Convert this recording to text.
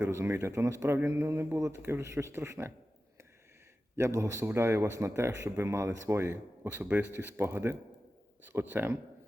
Розумієте, то насправді не було таке вже щось страшне. Я благословляю вас на те, щоб ви мали свої особисті спогади з Отцем.